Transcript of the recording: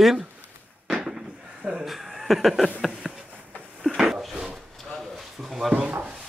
In? Vroeg hem waarom.